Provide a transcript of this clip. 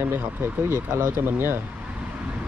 Em đi học thì cứ việc alo cho mình nha.